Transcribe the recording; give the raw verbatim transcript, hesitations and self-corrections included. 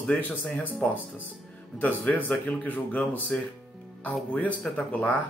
Deixa sem respostas. Muitas vezes aquilo que julgamos ser algo espetacular